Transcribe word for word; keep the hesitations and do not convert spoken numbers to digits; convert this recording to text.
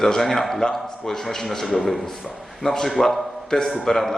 Wydarzenia dla społeczności naszego województwa. Na przykład test Coopera dla